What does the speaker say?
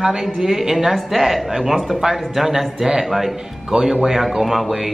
How they did, and that's that. Like, once the fight is done, that's that. Like, go your way, I go my way.